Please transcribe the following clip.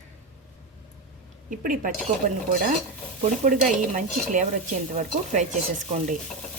ఇప్పుడు ఈ పచ్చి కొబ్బరిని కూడా పొడి పొడిగా ఈ మంచి ఫ్లేవర్ వచ్చేంత వరకు ఫ్రై చేసేసుకోండి.